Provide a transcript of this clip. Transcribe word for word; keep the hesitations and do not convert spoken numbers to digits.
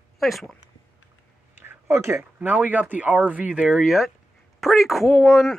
Nice one. Okay, now we got the R V There Yet. Pretty cool one.